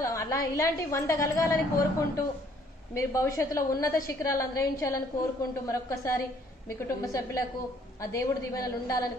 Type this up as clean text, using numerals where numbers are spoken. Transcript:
అలా ఇలాంటి 100 కలగాలని కోరుకుంటూ, మీరు భవిష్యత్తులో ఉన్నత శిఖరాలు అందించాలని కోరుకుంటూ మరొక్కసారి మీ కుటుంబ సభ్యులకు ఆ దేవుడి దీవెనలు ఉండాలని.